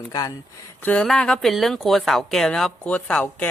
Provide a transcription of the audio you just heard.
อนกัน ส่วนข้างล่างก็เป็นเรื่องครัวสาวแก้วนะครับ ครัวสาวแก้ว